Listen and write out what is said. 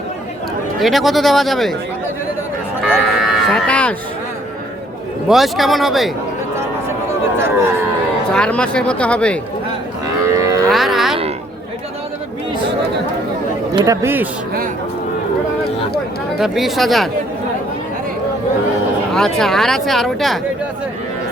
এটা কত দেওয়া যাবে? 27। বয়স কেমন হবে? 4 মাসের মতো হবে। আর আর এটা 20, এটা 20,000। আচ্ছা, আর আছে? আর ওইটা?